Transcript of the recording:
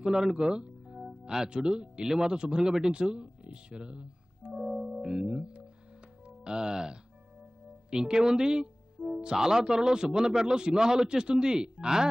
అనుకో. చూడు, ఇల్లు మాత్రం శుభ్రంగా పెట్టించు. ఈశ్వర. ఇంకేముంది, చాలా త్వరలో సుబ్బన్నపేటలో సినిమా హాల్ వచ్చేస్తుంది.